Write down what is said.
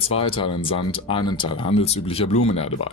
Zwei Teilen Sand einen Teil handelsüblicher Blumenerde bei.